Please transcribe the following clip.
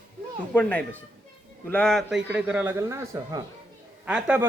तू पण नाही बसत. तुला आता इकडे करावं लागेल ना असं. हां, आता बघ.